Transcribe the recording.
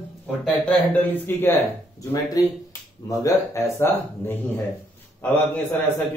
और टेट्राहेड्रल इसकी क्या है, ज्योमेट्री, मगर ऐसा नहीं है। अब आप कहें सर ऐसा क्यों?